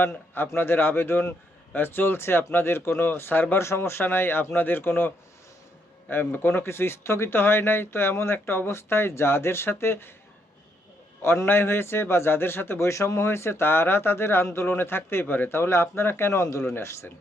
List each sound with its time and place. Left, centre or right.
0.3 s a man's voice: left
3.6 s a man's voice: left
11.2 s speech: left
12.9 s speech: left